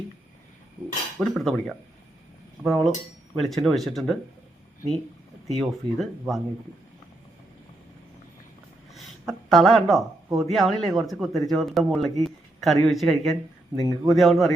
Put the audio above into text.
ഒരു പിടുത്തം പിടിക്കാം. അപ്പോൾ നമ്മൾ വെളിച്ചെണ്ണ ഒഴിച്ചിട്ടുണ്ട്. നീ തീ ഓഫ് ചെയ്ത് വാങ്ങി വയ്ക്കും. ആ തള കണ്ടോ, കൊതിയാവണില്ലേ കുറച്ച് കുത്തരിച്ചോറിന്റെ മുകളിലേക്ക് കറി ഒഴിച്ച് കഴിക്കാൻ? നിങ്ങൾക്ക് കൊതിയാവണമെന്ന് അറിയാം.